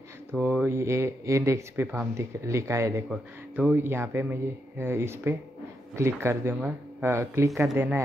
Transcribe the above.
तो ये and XP farm लिखा है देखो। तो यहाँ पे मैं इस पर क्लिक कर दूँगा, क्लिक कर देना है।